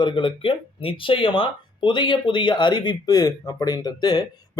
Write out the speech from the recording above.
நிச்சயமா புதிய புதிய அறிவிப்பு அப்படின்றது.